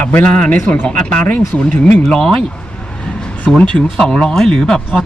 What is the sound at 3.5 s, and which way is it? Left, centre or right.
Speech, left.